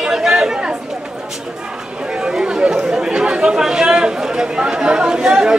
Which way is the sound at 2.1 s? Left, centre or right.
Centre.